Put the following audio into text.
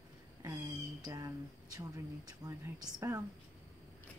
And children need to learn how to spell.